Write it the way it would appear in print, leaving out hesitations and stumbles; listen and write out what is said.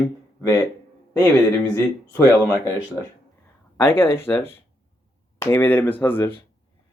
Ve meyvelerimizi soyalım arkadaşlar. Arkadaşlar, meyvelerimiz hazır.